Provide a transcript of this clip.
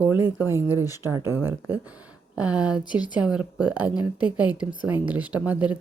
കോളയൊക്കെ ഭയങ്കര ഇഷ്ടമാണ് കേട്ടോ ഇവർക്ക്. ഇച്ചിരി ചവർപ്പ് അങ്ങനത്തെയൊക്കെ ഐറ്റംസ് ഭയങ്കര ഇഷ്ടം. മധുര.